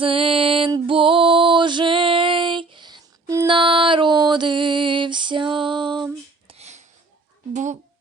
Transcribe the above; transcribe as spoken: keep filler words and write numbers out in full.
Син Божий народився. Бо-